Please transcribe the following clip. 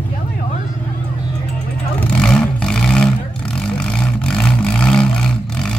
Yeah, they are. We told them.